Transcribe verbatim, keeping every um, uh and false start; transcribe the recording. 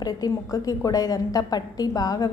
ప్రతి ముక్కకి కూడా ఇదంతా పట్టి బాగా.